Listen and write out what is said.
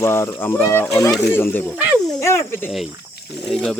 আবার আমরা অন্য দুইজন দেব। এইভাবে।